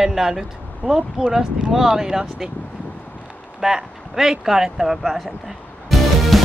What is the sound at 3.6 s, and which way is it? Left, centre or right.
Speech, centre.